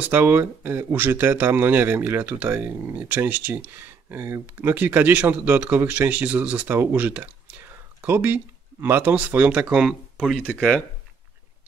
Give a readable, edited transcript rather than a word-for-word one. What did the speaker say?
Zostały użyte tam, no nie wiem ile tutaj części, no kilkadziesiąt dodatkowych części zostało użyte. Cobi ma tą swoją taką politykę.